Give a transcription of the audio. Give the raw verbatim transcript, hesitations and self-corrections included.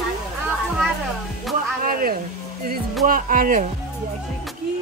Buah ara. Buah ara. This is buah ara. Yeah, actually cookie.